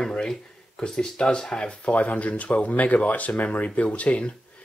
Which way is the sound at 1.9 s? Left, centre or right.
Left.